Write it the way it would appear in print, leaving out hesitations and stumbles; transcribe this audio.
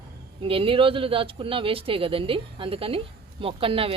ఇంకెన్ని రోజులు దాచుకున్నా వేస్టే కదండి. అందుకని మొక్కన్నా.